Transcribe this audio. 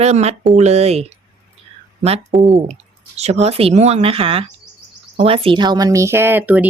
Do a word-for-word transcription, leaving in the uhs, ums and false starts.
เริ่มมัดปูเลย มัดปู เฉพาะสีม่วงนะคะ เพราะว่าสีเทามันมีแค่ตัวเดียว